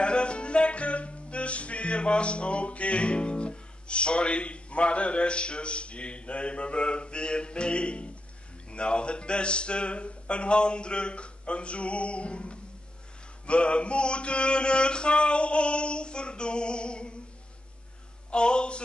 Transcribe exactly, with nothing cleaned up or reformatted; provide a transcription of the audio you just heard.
Erg lekker, de sfeer was oké. Sorry, maar de restjes die nemen we weer mee. Nou, het beste, een handdruk, een zoen. We moeten het gauw overdoen. Als